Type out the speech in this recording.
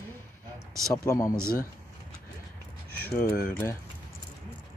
Saplamamızı şöyle.